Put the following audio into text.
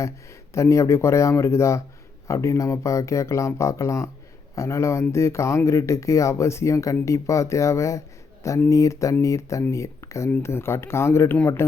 தண்ணி அப்படியே குறையாம இருக்குதா அப்படின்னு நம்ம கேட்கலாம், பார்க்கலாம். அதனால் வந்து காங்கிரீட்டுக்கு அவசியம் கண்டிப்பாக தேவை தண்ணீர், தண்ணீர், தண்ணீர். காங்கிரீட்டுக்கு மட்டும்.